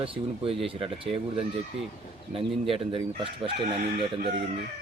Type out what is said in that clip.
శివుని పూజ చేసారు. అట్లా చేయకూడదని చెప్పి నందిని చేయడం జరిగింది. ఫస్టే నందిని చేయడం జరిగింది.